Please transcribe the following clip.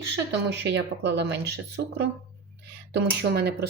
Тому що я поклала менше цукру, тому що у мене просто.